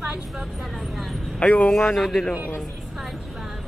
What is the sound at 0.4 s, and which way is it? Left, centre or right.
Vehicle, centre.